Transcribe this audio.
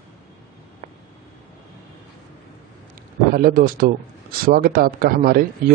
Hello दोस्तों, स्वागत है आपका हमारे।